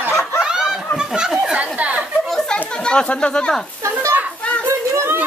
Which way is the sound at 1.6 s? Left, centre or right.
Right.